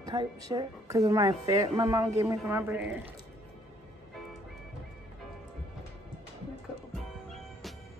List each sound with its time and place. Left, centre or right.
0.0 s a woman's voice: centre
7.0 s music: centre